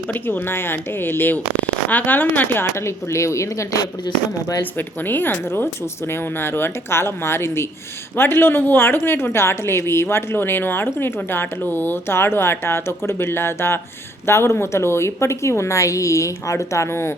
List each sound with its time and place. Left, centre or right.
0.1 s a woman's voice: left
4.8 s a woman's voice: left